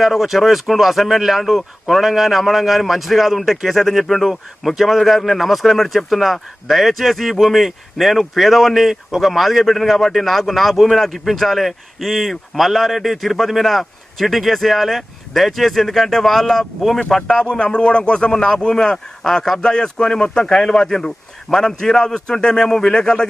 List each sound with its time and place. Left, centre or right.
0.0 s speech: centre